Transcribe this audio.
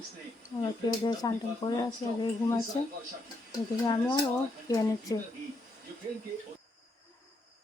ওরা খেয়ে দিয়ে স্নান টান করে খেয়ে দিয়ে ঘুমাচ্ছে। এদিকে আমি আর ও খেয়ে নিচ্ছে।